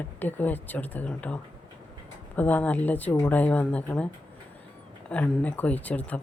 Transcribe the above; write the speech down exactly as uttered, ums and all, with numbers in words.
ചട്ടിയൊക്കെ വെച്ച് കൊടുത്തേക്കണം കേട്ടോ. അപ്പോൾ അതാ നല്ല ചൂടായി വന്നേക്കണ്. എണ്ണയൊക്കെ ഒഴിച്ചെടുത്തപ്പോൾ.